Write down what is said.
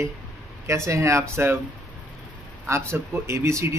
कैसे हैं आप सब? आप सबको ABCD।